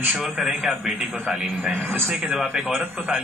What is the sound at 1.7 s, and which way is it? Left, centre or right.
Speech, right.